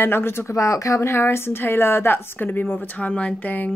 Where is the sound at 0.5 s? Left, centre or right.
Left.